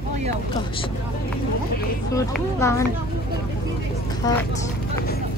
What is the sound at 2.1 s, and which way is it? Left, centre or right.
Speech, centre.